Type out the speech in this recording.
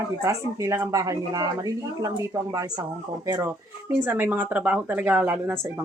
Diba? Simple lang ang bahay nila. Maliliit lang dito ang bahay sa Hong Kong. Pero minsan may mga trabaho talaga, lalo na sa ibang